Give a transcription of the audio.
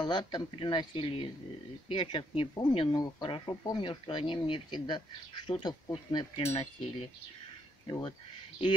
Там приносили. Я сейчас не помню, но хорошо помню, что они мне всегда что-то вкусное приносили. Вот. И